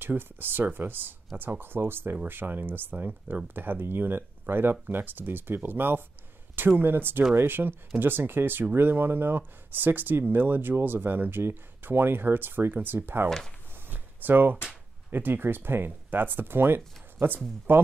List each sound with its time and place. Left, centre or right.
0.0 s speech: right
13.8 s a sound: right
15.0 s speech: right